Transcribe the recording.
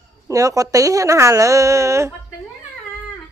Nếu có tí thế nào lỡ.